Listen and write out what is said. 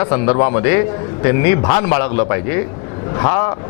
संदर्भामध्ये त्यांनी भान बाळगलं पाहिजे. हा.